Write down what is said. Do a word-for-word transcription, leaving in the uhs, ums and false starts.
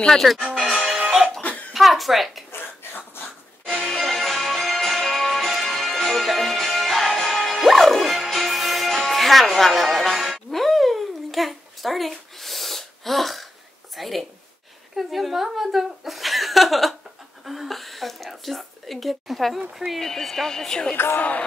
Patrick. Oh, Patrick. Okay. Woo! Mm, okay, starting. Ugh, exciting. Cause your mama don't. Okay, I'll just get. Okay. Who created this godforsaken song?